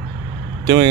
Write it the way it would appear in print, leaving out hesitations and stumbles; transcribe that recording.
Doing